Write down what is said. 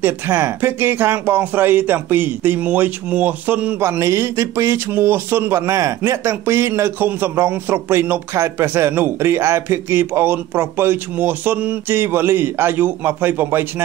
ទៀតថា ភាគីខាងបងស្រីទាំងពីរ ទី1ឈ្មោះសុនវ៉ានី ទី2ឈ្មោះសុនវណ្ណា អ្នកទាំងពីរនៅឃុំសំរង ស្រុកព្រៃនប់ ខេត្តព្រះសីហនុ។ រីឯភាគីប្អូនប្រុសពៅឈ្មោះសុនជីវលី អាយុ28ឆ្នាំ។